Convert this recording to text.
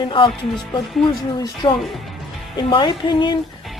And Optimus, but who is really stronger? In my opinion,